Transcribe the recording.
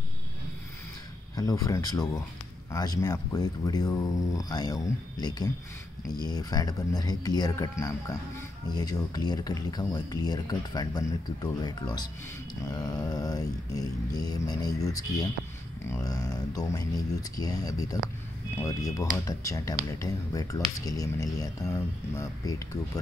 Hello friends लोगों, आज मैं आपको एक वीडियो आया हूँ लेके। ये फैट बर्नर है क्लियर कट नाम का। ये जो क्लियर कट लिखा हुआ है, clear cut fat burner keto weight loss, ये मैंने यूज़ किया, 2 महीने यूज़ किया है अभी तक, और ये बहुत अच्छा टैबलेट है। वेट लॉस के लिए मैंने लिया था, पेट के ऊपर।